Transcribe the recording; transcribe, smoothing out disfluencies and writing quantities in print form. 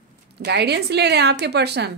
Guidance ले रहे हैं आपके पर्सन।